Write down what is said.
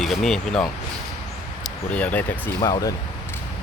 ก็มีพี่น้อง ผู้ใดอยากได้แท็กซี่มาเอาเด้อนี่